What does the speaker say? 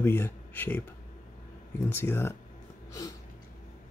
W shape. You can see that.